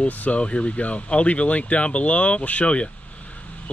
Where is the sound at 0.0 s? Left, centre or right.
Left.